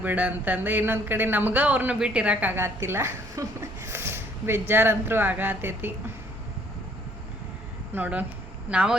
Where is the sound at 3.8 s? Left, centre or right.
Right.